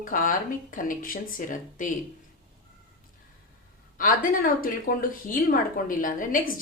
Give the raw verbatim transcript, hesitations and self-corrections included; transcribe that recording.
Karmic connections ಇರುತ್ತೆ. ಅದನ್ನು ನಾವು ತಿಳ್ಕೊಂಡು ಹೀಲ್ ಮಾಡ್ಕೊಂಡಿಲ್ಲ ಅಂದರೆ ನೆಕ್ಸ್ಟ್.